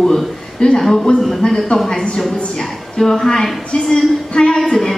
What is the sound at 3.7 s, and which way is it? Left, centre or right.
Speech, centre.